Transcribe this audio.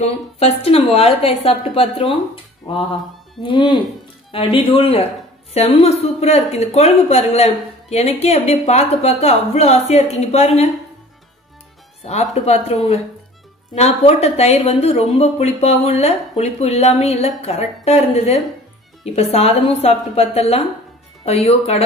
First நம்ம வாழைக்காய் சாப்பிட்டு பார்த்துருவோம். ஆஹா, அடி தூளுங்க, செம்ம சூப்பரா இருக்கு. இந்த குழம்பு பாருங்களேன், எனக்கே அப்படியே பார்க்க பார்க்க அவ்வளோ ஆசையா இருக்கீங்க பாருங்க. சாப்பிட்டு பார்த்துருவோங்க. நான் போட்ட தயிர் வந்து ரொம்ப புளிப்பாகவும் இல்லை, புளிப்பு இல்லாமல் இல்லை, கரெக்டாக இருந்தது. இப்போ சாதமும் சாப்பிட்டு பார்த்தெல்லாம். ஐயோ.